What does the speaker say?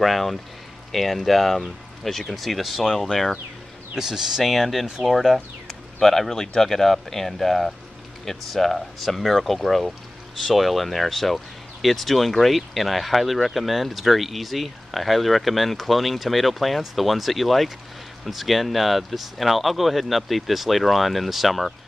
Ground, and as you can see the soil there, this is sand in Florida, but I really dug it up, and it's some Miracle-Gro soil in there, so it's doing great, and I highly recommend. It's very easy. I highly recommend cloning tomato plants, the ones that you like. Once again, this, and I'll go ahead and update this later on in the summer.